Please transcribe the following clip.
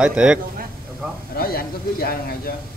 Phải thiệt. Đó giờ anh có cưới vợ lần nào chưa?